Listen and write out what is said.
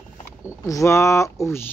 वाह।